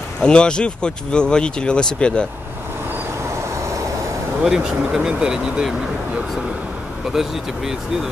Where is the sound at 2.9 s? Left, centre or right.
Right.